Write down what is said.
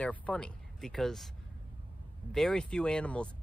They're funny because very few animals